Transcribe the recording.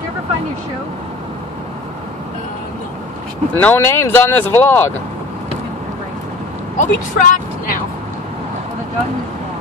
You ever find your shoe? No. No names on this vlog. I'll be tracked now. Well, the done.